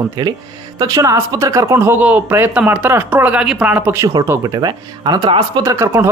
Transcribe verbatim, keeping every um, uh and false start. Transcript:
ಅಂತ ಹೇಳಿ ತಕ್ಷಣ ಆಸ್ಪತ್ರೆ ಕರ್ಕೊಂಡು ಹೋಗೋ ಪ್ರಯತ್ನ ಮಾಡ್ತಾರೆ. ಅಷ್ಟರೊಳಗಾಗಿ ಪ್ರಾಣ ಪಕ್ಷಿ ಹೊರಟೋಗ್ಬಿಟ್ಟಿದೆ. ಅನಂತರ ಆಸ್ಪತ್ರೆ ಕರ್ಕೊಂಡು.